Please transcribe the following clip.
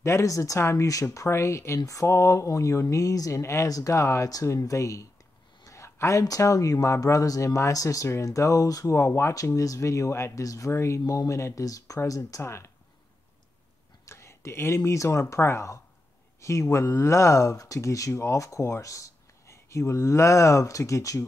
That is the time you should pray and fall on your knees and ask God to invade. I am telling you, my brothers and my sister, and those who are watching this video at this very moment, at this present time, the enemy's on a prowl. He would love to get you off course. He would love to get you